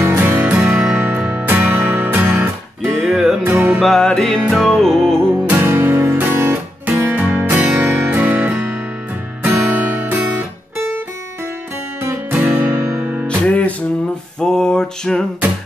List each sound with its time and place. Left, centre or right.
0.0 s music: right
2.9 s music: centre
3.4 s music: right
3.8 s music: centre
5.2 s music: right
12.3 s music: right
13.1 s music: right
13.5 s music: centre
14.4 s a sound: centre